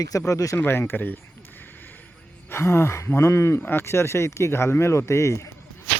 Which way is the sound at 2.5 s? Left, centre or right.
Left.